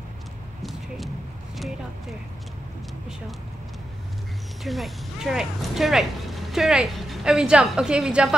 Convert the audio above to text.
Straight, straight out there, Michelle. Turn right, turn right, turn right, turn right. And we jump, okay? We jump up.